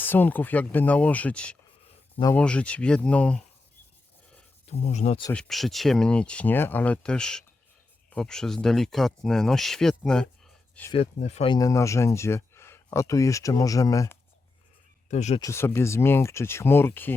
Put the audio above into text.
Rysunków jakby nałożyć w jedną. Tu można coś przyciemnić, nie? Ale też poprzez delikatne, no świetne, świetne, fajne narzędzie. A tu jeszcze możemy te rzeczy sobie zmiękczyć, chmurki.